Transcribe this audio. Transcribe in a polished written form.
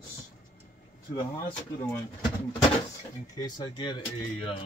To the hospital in case I get a.